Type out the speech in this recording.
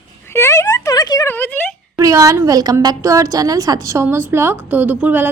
এই রে, তোরা কি করে বুঝলি? Everyone, welcome back to our channel Sathi Soumya's blog. তো দুপুরবেলা।